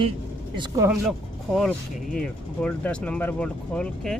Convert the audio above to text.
इसको हम लोग खोल के, ये bolt 10 number bolt खोल के।